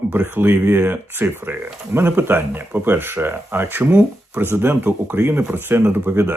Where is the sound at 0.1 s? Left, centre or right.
Right.